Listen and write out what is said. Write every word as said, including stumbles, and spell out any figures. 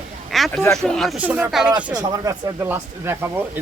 এত সুন্দর সুন্দর কালেকশন। সবার কাছে লাস্ট দেখাবো।